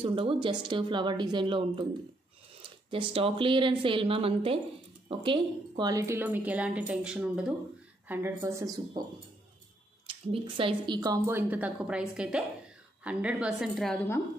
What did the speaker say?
ఉండవు, just flower డిజైన్లో ఉంటుంది. Just clearance sale ma'am, అంతే. ఓకే, క్వాలిటీలో మీకు ఎలాంటి టెన్షన్ ఉండదు, 100% super big size. ఈ కాంబో ఇంత తక్కువ ప్రైస్కి అయితే 100% రాదు మ్యామ్.